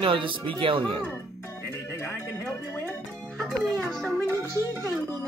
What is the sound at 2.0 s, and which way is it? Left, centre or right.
Music, left.